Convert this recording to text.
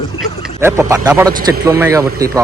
పడ్డా పడచ్చు, చెట్లు ఉన్నాయి కాబట్టి.